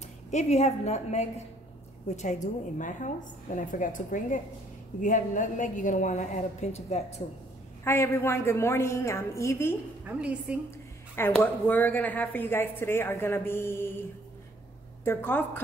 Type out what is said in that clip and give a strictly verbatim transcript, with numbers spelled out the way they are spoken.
If you have nutmeg, which I do in my house, and I forgot to bring it. If you have nutmeg, you're gonna wanna add a pinch of that too. Hi everyone, good morning. I'm Evie. I'm Lizzie. And what we're gonna have for you guys today are gonna be, they're called